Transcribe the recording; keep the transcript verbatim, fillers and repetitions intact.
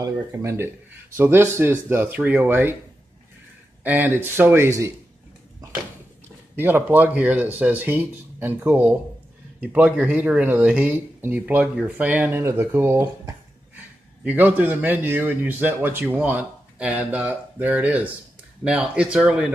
Highly recommend it. So this is the three oh eight, and it's so easy. You got a plug here that says heat and cool. You plug your heater into the heat, and you plug your fan into the cool. You go through the menu and you set what you want, and uh, there it is. Now, it's early in the